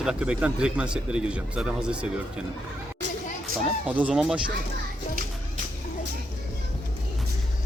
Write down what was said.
Dakika beklen, direktmen setlere gireceğim. Zaten hazır hissediyorum kendimi. Tamam, hadi o zaman başlayalım.